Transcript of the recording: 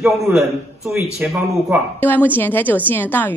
用路人注意前方路况。另外，目前台九线大屿。